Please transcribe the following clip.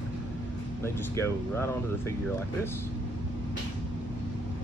They just go right onto the figure like this.